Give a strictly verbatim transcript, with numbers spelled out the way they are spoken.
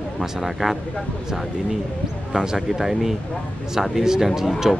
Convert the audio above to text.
Masyarakat saat ini, bangsa kita ini saat ini sedang dicoba.